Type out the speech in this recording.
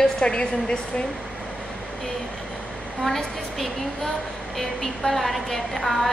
Your studies in this stream? Honestly speaking, people are get a